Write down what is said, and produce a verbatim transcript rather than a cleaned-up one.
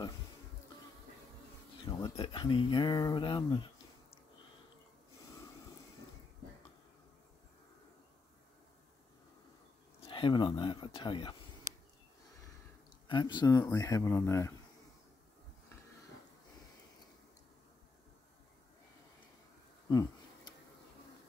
Just gonna let that honey go down the... It's heaven on earth, I tell you. Absolutely heaven on earth. Mm.